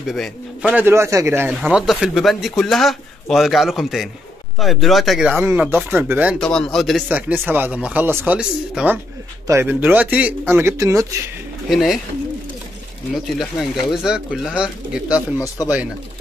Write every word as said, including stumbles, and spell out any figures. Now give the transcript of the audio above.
البيبان. فأنا دلوقتي يا جدعان هنضف البيبان دي كلها وارجع لكم تاني. طيب دلوقتي يا جدعان نضفنا البيبان، طبعا الأرض لسه هكنسها بعد ما اخلص خالص، تمام. طيب دلوقتي أنا جبت النوتي هنا إيه، النوتي اللي إحنا هنجوزها كلها جبتها في المصطبه هنا.